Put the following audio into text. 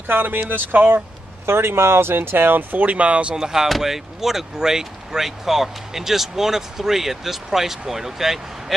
Economy in this car, 30 miles in town, 40 miles on the highway. What a great, great car. And just one of three at this price point, okay?